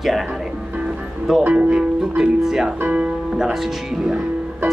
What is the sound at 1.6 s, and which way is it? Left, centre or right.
Speech, right.